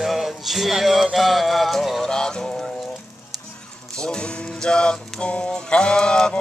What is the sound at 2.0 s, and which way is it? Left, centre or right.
Music, centre.